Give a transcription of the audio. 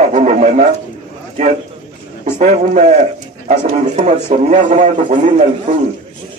Βουλωμένα και πιστεύουμε, ας ευελπιστούμε ότι σε μια εβδομάδα το πολύ να λυθούν.